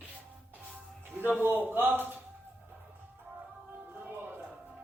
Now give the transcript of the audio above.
의자 모아볼까?